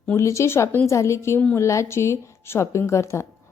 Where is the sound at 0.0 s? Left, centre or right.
Left.